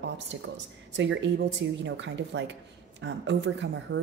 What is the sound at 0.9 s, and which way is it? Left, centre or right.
A woman's voice, right.